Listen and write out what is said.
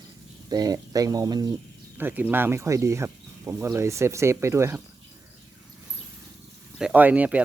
แต่แตงโมมันถ้ากินมากไม่ค่อยดีครับ ผมก็เลย save ไปด้วยครับ แต่อ้อยเนี่ยเป็น